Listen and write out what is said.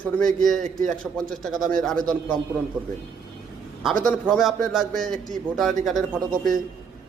শোরুমে গিয়ে একটি 150 টাকা দামের আবেদন ফর্ম পূরণ করবেন। আবেদন ফর্মে আপনার লাগবে একটি ভোটার আইডি কার্ডের ফটোকপি।